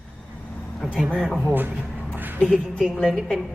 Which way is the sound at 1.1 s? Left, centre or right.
Centre.